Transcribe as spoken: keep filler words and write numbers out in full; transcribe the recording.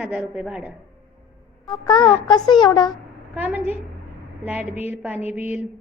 हजार रुपये भाडं. अहो, का हो, कसं एवढं? का म्हणजे लाईट बिल, पाणी बिल.